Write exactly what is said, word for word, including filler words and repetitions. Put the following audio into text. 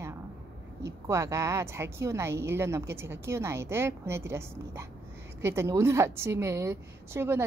입구아가 잘 키운 아이, 일 년 넘게 제가 키운 아이들 보내드렸습니다. 그랬더니 오늘 아침에 출근할